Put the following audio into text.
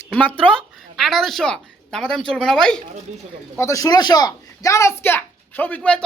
মাত্র 1800। দামাদামি চলবে না ভাই। আরো 200 কম। কত? 1600। যান আজকে শফিক ভাই।